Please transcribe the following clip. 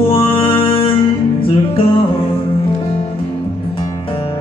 Ones are gone.